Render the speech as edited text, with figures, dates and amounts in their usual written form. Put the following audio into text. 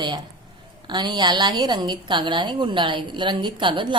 तयार. आणि यालाही रंगीत कागदाने गुंडाळाय, रंगीत कागद.